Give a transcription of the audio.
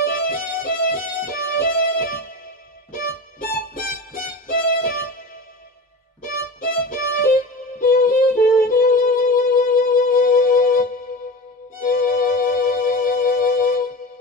(no speech)